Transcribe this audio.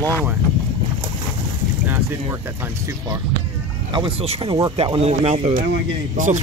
Long way. Nah, it didn't work that time. It's too far. That one's still trying to work that one in his mouth over there. I don't want to get any This looks